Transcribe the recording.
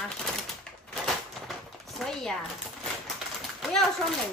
80克。所以呀，不要说每。